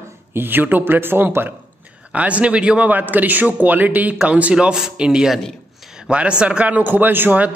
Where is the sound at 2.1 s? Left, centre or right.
Right.